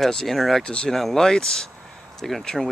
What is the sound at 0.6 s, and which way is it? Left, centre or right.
Speech, centre.